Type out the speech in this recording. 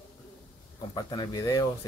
Compartan el video.